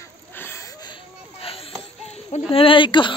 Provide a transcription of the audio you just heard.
Nanay ko.